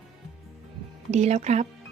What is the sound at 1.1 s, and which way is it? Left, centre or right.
Speech, right.